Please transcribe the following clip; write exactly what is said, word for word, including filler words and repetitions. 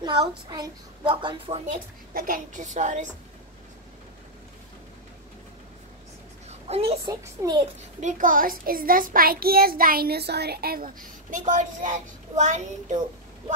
Mouths and walk on four legs. The Kentrosaurus only six legs because it's the spikiest dinosaur ever. Because it has one, two,